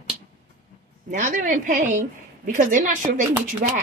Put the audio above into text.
Now they're in pain because they're not sure if they can get you back.